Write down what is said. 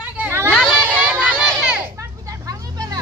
নালাগে, নালাগে।